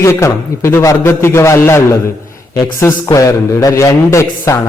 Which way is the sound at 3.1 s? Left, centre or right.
Left.